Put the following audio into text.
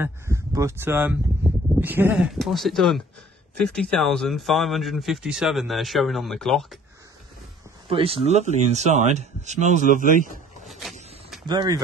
But yeah, what's it done? 50,557 there showing on the clock. But it's lovely inside. Smells lovely. Very, very